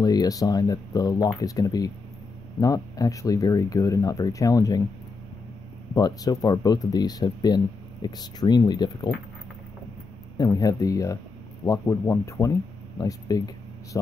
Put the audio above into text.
A sign that the lock is going to be not actually very good and not very challenging, but so far both of these have been extremely difficult. And we have the Lockwood 120, nice big